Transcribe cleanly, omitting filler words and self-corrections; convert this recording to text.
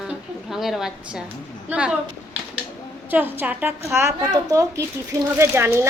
ঢঙের বাচ্চা। হ্যাঁ। চ চাটা খা আপাতত, কি টিফিন হবে জানি না।